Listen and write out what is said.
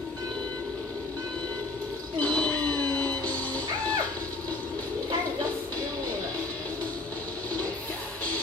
啊！一开始就失误了。